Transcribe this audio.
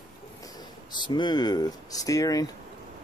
Smooth steering.